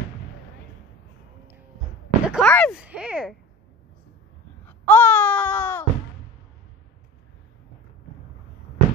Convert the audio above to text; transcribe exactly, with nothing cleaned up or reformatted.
The car is here. Oh!